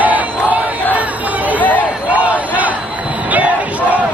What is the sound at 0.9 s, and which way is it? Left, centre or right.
Chatter, right.